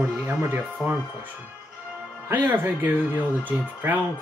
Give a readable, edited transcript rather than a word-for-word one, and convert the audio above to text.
The Emmerdale Farm question. I never go, the James Brown.